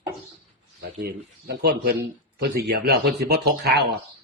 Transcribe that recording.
บัดนี้บางคนเพิ่นสิเหยียบแล้วเพิ่นสิบ่ทกขาออก